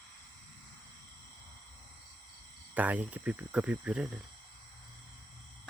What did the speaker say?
ตายังกระพริบกระพริบอยู่เด้อนั่น